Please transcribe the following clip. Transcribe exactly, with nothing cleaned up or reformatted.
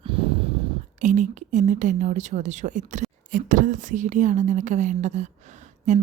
എനിക്ക് എന്നിട്ട് എന്നോട് ചോദിച്ചു, എത്ര എത്ര സി ഡിയാണ് നിനക്ക് വേണ്ടത്? ഞാൻ.